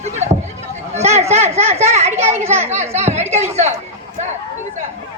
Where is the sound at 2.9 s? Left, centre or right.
Right.